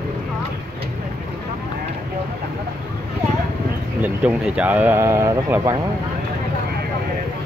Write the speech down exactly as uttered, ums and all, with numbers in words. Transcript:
Nhìn chung thì chợ rất là vắng.